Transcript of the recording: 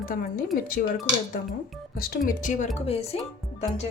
వేద్దామండి. మిర్చి వరకు వేద్దాము. ఫస్ట్ మిర్చి వరకు వేసి.